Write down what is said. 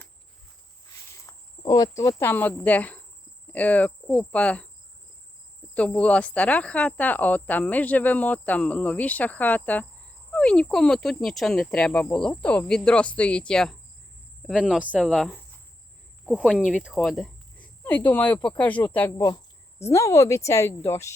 От там, от де купа, то була стара хата, а от там ми живемо, там новіша хата. Ну і нікому тут нічого не треба було. То відро стоїть, я виносила кухонні відходи. Ну і думаю, покажу так, бо знову обіцяють дощ.